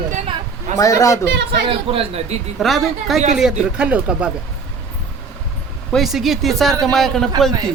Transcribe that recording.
माय राधू. सगळ्याला पुरायच नाही दी दी. राधू, काय केलं यात्रा खाल्लं का बाब्या? पैसे घेते सारखं माझ्याकडनं पळती.